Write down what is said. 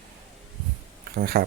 นะครับ